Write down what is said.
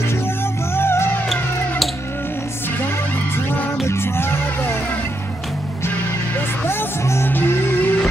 Especially.